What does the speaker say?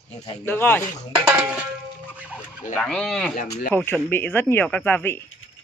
Được rồi. Khâu chuẩn bị rất nhiều các gia vị.